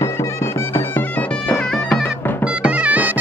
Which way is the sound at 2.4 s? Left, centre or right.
Centre.